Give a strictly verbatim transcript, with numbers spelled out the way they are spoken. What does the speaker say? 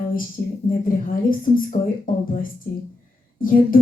Селищі Недригалів Сумської області. Я